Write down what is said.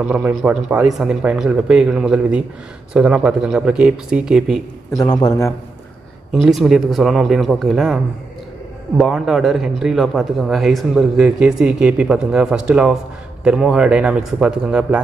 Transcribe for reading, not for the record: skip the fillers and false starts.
ரொம்ப ரொம்ப important. Paris சந்தின் பயன்கள், வெப்ப இயக்கவியலின் முதல் விதி. ஸோ இதெல்லாம் பார்த்துக்கோங்க. அப்புறம் கேசி கேபி இதெல்லாம் பாருங்கள். இங்கிலீஷ் மீடியத்துக்கு சொல்லணும் அப்படின்னு பார்க்கையில பாண்ட் ஆர்டர், ஹென்ரி லா பார்த்துக்கோங்க. ஹைசன்பர்க், கேசி கேபி பார்த்துங்க. First law of thermodynamics பார்த்துக்கோங்க.